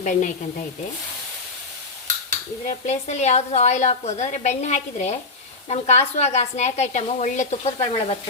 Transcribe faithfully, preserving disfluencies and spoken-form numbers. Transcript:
ಬೆಣ್ಣೆ ಹಾಕಂತ ಐತೆ. ಇದರ ಪ್ಲೇಸಲ್ಲಿ ಯಾವುದು ಆಯಿಲ್ ಹಾಕ್ಬೋದು, ಆದರೆ ಬೆಣ್ಣೆ ಹಾಕಿದರೆ ನಮ್ಗೆ ಕಾಸುವಾಗ ಆ ಸ್ನ್ಯಾಕ್ ಐಟಮು ಒಳ್ಳೆ ತುಪ್ಪದ ಪರಿಮಳ ಬರ್ತದೆ.